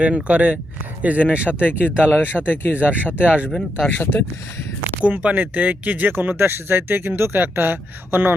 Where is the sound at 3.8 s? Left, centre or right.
Left.